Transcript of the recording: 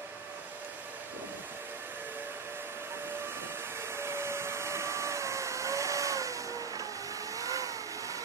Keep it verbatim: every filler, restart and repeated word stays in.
(no speech)